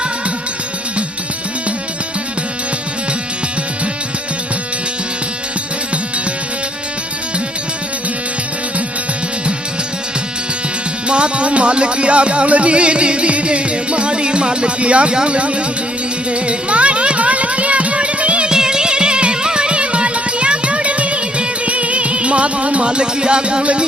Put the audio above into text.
માં તું માલકિયા કુળની દેવી રે, મારી માલકિયા કુળની દેવી રે. મારી માલકિયા કુળની દેવી રે, મારી માલકિયા કુળની દેવી. માં તું માલકિયા કુળની.